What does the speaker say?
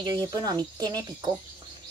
Yo dije, bueno, a mí qué me picó.